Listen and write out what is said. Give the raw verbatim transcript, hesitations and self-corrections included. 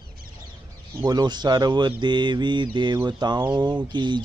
बोलो सर्व देवी देवताओं की।